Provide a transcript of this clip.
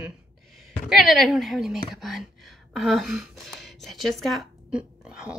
Granted, I don't have any makeup on. So I just got home.